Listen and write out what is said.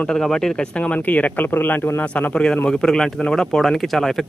ఉంటుంది కాబట్టి ఇది ఖచ్చితంగా మనకి ఈ రెక్కల పురుగు లాంటివి ఉన్న, సన్న పురుగు, ఏదైనా మొగి పురుగు లాంటిది కూడా పోవడానికి చాలా ఎఫెక్ట్.